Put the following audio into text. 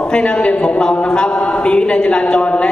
ให้นักเรียนของเรานะครับ มีวินัยจราจรและ